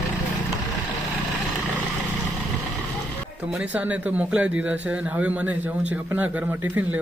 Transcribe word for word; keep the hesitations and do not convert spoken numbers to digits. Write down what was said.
તો મનીષાને તો મોકલાવી દીધા છે અને હવે મને જવું છે અપના ઘરમાં ટિફિન લેવા.